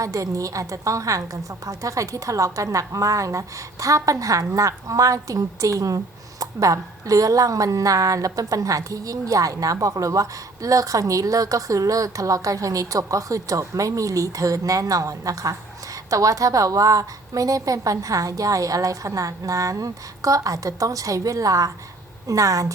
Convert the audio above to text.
เดือนนี้อาจจะต้องห่างกันสักพัก ถ้าใครที่ทะเลาะกันหนักมากนะ ถ้าปัญหาหนักมากจริง ๆ แบบเรื้อรังมันนาน แล้วเป็นปัญหาที่ยิ่งใหญ่นะ บอกเลยว่าเลิกครั้งนี้เลิกก็คือเลิกทะเลาะกันครั้งนี้จบก็คือจบไม่มี return แน่นอนนะคะ แต่ว่าถ้าแบบว่าไม่ได้เป็นปัญหาใหญ่อะไรขนาดนั้น ก็อาจจะต้องใช้เวลานาน